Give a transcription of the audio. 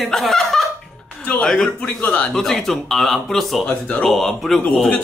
저거 물 뿌린 건 아니다. 솔직히 좀 안 뿌렸어. 아, 진짜로? 어, 안 뿌렸고. 어떻게?